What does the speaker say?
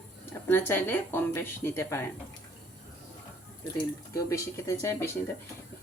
আপনারা চাইলে কম বেশ নিতে পারেন, যদি কেউ বেশি খেতে চায় বেশি নিতে।